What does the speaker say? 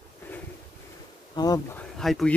अब आइपुग्यो।